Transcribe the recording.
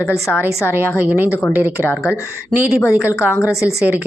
சாறை சாறையாக இணைந்து கொண்டிருக்கிறார்கள். நீதிபதிகள் காங்கிரஸில்.